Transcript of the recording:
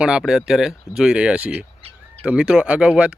પણ આપણે અત્યારે જોઈ રહ્યા છીએ. તો મિત્રો, અગાઉ વાત